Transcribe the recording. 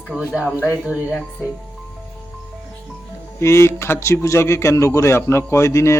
পূজা আমরাই ধরে রাখছি। এই খার্চি পূজাকে কেন্দ্র করে আপনার কয়দিনের?